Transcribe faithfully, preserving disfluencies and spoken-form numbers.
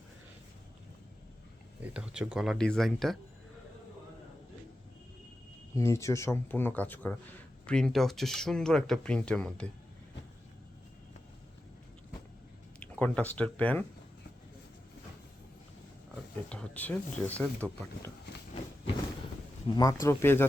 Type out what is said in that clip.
এটা হচ্ছে গলা ডিজাইনটা, নিচে সম্পূর্ণ কাজ করা। প্রিন্টটা হচ্ছে সুন্দর একটা প্রিন্টের মধ্যে, কন্ট্রাস্টের প্যান্ট। আর এটা হচ্ছে ড্রেসের দোপাট্টা। মাত্র পেয়ে যাচ্ছে।